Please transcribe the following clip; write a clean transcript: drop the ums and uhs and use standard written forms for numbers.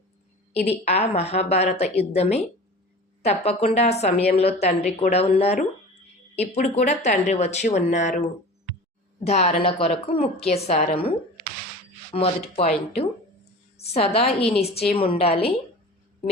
ఇది ఆ మహాభారత యుద్ధమే. తప్పకుండా ఆ సమయంలో తండ్రి కూడా ఉన్నారు. ఇప్పుడు కూడా తండ్రి వచ్చి ఉన్నారు. ధారణ కొరకు ముఖ్య సారము. మొదటి పాయింట్, సదా ఈ నిశ్చయం ఉండాలి.